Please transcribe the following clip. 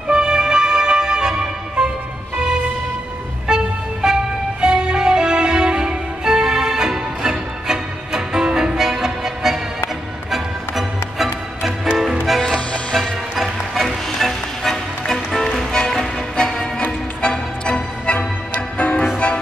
(no speech)